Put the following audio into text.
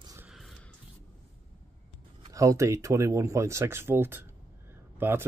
Hilti 21.6 volt battery.